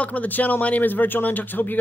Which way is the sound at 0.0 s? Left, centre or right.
Left.